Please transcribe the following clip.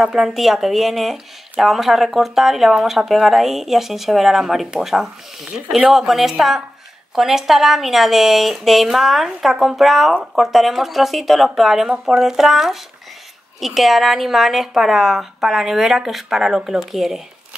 Plantilla que viene la vamos a recortar y la vamos a pegar ahí y así se verá la mariposa. Y luego con esta lámina de imán que ha comprado cortaremos trocitos, los pegaremos por detrás y quedarán imanes para la nevera, que es para lo que lo quiere.